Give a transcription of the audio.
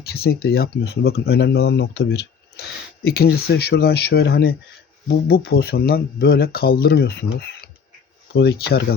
Kesinlikle yapmıyorsunuz. Bakın önemli olan nokta bir. İkincisi şuradan şöyle hani bu pozisyondan böyle kaldırmıyorsunuz. Bu da iki arkadaşlar.